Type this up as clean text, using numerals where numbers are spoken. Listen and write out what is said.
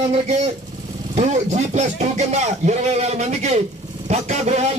అందరికీ 2G+2 కింద 20,000 మందికి పక్కా గృహాలు.